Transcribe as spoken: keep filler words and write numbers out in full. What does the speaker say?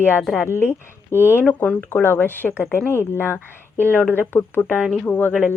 ಆದರೆ ಅಲ್ಲಿ ಏನು ಕೊಂಡ್ಕೊಳ್ಳೋ ಅವಶ್ಯಕತೆಯೇ ಇಲ್ಲ. ಇಲ್ಲಿ ನೋಡಿದ್ರೆ ಪುಟ್ ಪುಟಾಣಿ ಹೂವುಗಳೆಲ್ಲ.